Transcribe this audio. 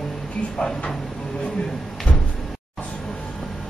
Kiespijn. Een beetje.